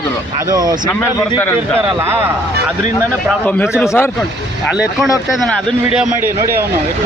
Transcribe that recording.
ಅದು ನಮ್ಮ ಮೇಲೆ ಬರ್ತಾರೆ ಅಂತ. ಇರ್ತಾರಲ್ಲ, ಅದರಿಂದಾನೇ ಪ್ರಾಬ್ಲಮ್. ತಮ್ಮ ಹೆಸರು ಸರ್? ಅಲ್ಲಿ ಎತ್ಕೊಂಡು ಹೋಗ್ತಾ ಇದ್ದಾನೆ, ಅದನ್ನ ವಿಡಿಯೋ ಮಾಡಿ ನೋಡಿ ಅವನು.